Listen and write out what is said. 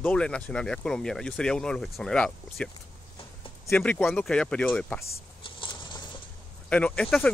Doble nacionalidad colombiana. Yo sería uno de los exonerados, por cierto. Siempre y cuando que haya periodo de paz. Bueno, esta